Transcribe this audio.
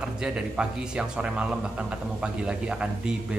Kerja dari pagi, siang, sore, malam, bahkan ketemu pagi lagi akan di.